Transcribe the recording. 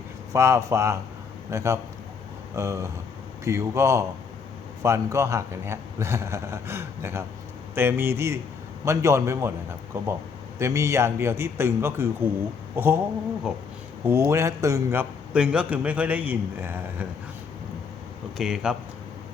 ฝ้าฟางนะครับ ผิวก็ ฟันก็หักอย่างเนี้ย นะครับ แต่มีที่มันหย่อนไปหมดนะครับ ก็บอก แต่มีอย่างเดียวที่ตึงก็คือหู โอ้โห หูนะตึงครับ ตึงก็คือไม่ค่อยได้ยิน โอเคครับ